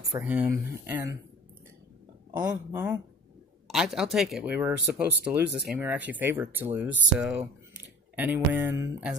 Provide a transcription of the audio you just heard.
For him, and I'll take it. We were supposed to lose this game. We were actually favored to lose, so any win, as